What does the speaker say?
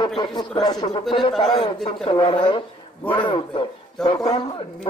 Practice করার সুযোগ পেলে তারাও একদিন খেলোয়াড় হয়ে গড়ে উঠবে। তখন।